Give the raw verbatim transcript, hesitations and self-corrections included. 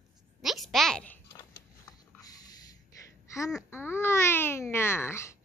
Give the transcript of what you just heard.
Nice bed. Come on.